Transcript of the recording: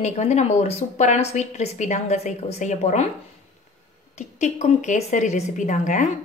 இன்றைக்கி வந்து நம்ம ஒரு சூப்பரான ஸ்வீட் ரெசிபி தாங்க செய்ய போகிறோம். தித்திக்கும் கேசரி ரெசிபி தாங்க.